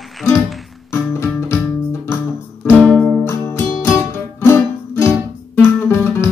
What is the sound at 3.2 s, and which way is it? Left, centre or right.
Music, left.